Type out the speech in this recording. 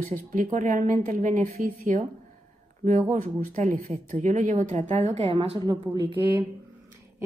Os explico realmente el beneficio, luego os gusta el efecto. Yo lo llevo tratado, que además os lo publiqué.